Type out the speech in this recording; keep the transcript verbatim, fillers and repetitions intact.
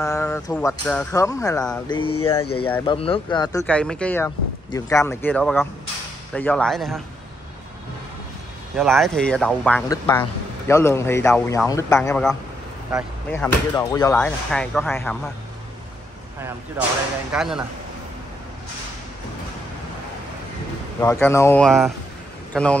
Thu hoạch khóm hay là đi dài dài bơm nước tưới cây mấy cái vườn cam này kia đó bà con. Đây gió lãi này ha. Gió lãi thì đầu bằng đít bằng, gió lường thì đầu nhọn đít bằng nha bà con. Đây mấy cái hầm chứa đồ của gió lãi nè, hai có hai hầm ha. Hai hầm chứa đồ đây, đây cái nữa nè. Rồi cano cano.